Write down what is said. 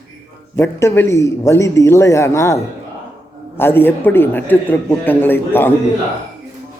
வெட்டவெளி வலிது இல்லையானால் அது எப்படி நட்சத்திர கூட்டங்களை தாங்கும்?